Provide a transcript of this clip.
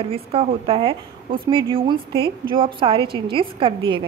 Service का होता है उसमें रूल्स थे जो अब सारे चेंजेस कर दिए गए।